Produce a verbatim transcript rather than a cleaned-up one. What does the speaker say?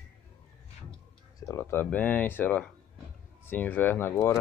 Se ela tá bem, se ela se inverna agora.